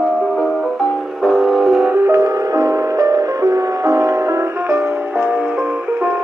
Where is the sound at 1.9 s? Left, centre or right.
Right.